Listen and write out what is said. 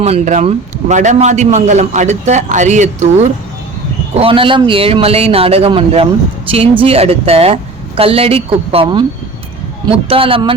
மன்றம், வடமாதிமங்கலம் அடுத்த அரியத்தூர். கோணலம் ஏழுமலை நாடக மன்றம், செஞ்சி அடுத்த கல்லடிக்குப்பம். முத்தாலம்மன்.